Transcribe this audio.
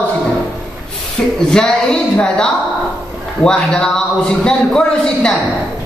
أس 2 زائد ماذا؟ 1 على a أس 2 الكل أس 2.